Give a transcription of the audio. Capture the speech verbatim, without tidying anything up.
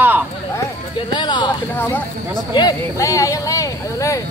Bagian le lah. Le, ayo le. Ayo le.